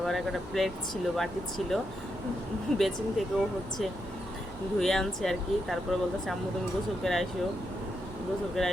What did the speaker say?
আবার একটা প্লেট ছিল, বাটি ছিল, বেচিং থেকেও হচ্ছে ধুয়ে আনছে আর কি। তারপরে বলতেছে আম্মু তুমি গোসল করে আইসো, গোসল করে।